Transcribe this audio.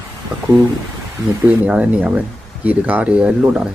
အခုမြင်တွေ့နေရတဲ့နေရာပဲ။ ရေတံခါးတွေလွတ်တာ။